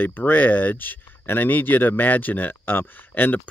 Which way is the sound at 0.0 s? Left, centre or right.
Left.